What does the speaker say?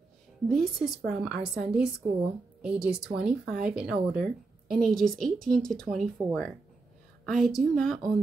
This is from our Sunday school, ages 25 and older, and ages 18 to 24. I do not own.